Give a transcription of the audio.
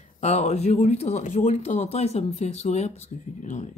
Alors, je relis de temps en temps et ça me fait sourire parce que je me dis, non, mais